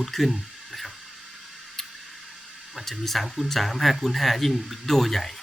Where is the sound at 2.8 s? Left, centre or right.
Centre.